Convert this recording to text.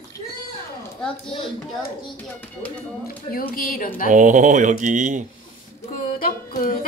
여기, 여기, 옆으로. 여기 이런다. 어, 여기. 구독, 구독.